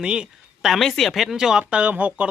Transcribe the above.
นี้ แต่ไม่เสียเพชรนะผู้ชมครับเติม